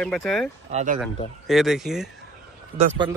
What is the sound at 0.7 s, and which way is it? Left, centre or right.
Speech, right.